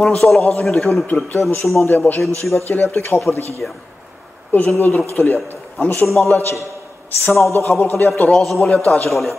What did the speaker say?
Buni misoli hozirgi kunda ko'rinib turibdi, musulmonda ham boshiga musibat kelyapti, kofirnikiga ham. O'zini o'ldirib qutulyapti. Musulmonlarchi sinovni qabul qilyapti, rozi bo'lyapti, ajr olyapti.